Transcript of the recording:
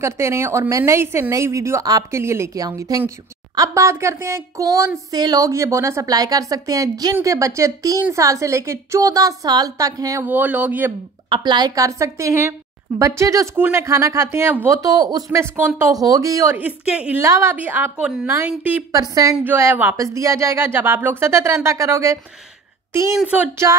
करते रहें और मैं नई से नई वीडियो आपके लिए लेके आऊंगी। Thank you. अब बात करते हैं कौन से लोग ये बोनस अप्लाई कर सकते हैं। जिनके बच्चे 3 साल से लेके 14 साल तक हैं वो लोग ये अप्लाई कर सकते हैं। बच्चे जो स्कूल में खाना खाते हैं वो तो उसमें sconto होगी और इसके अलावा भी आपको 90% जो है वापस दिया जाएगा जब आप लोग 730 करोगे। 304।